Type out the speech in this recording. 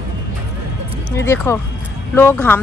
ये देखो लोग घाम।